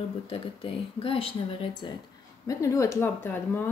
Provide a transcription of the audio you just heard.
Varbūt tagad te gaiši nevar redzēt. Bet nu ļoti labi tāda.